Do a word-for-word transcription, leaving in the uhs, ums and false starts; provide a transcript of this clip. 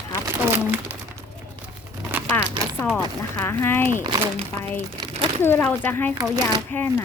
พับตรง ปากกระสอบนะคะให้ลงไป ก็คือเราจะให้เขายาวแค่ไหน